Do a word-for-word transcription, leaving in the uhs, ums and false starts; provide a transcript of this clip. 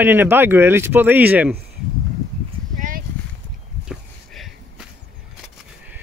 In a bag really to put these in. Right.